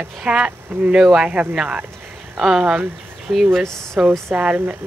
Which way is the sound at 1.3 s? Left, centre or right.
Right.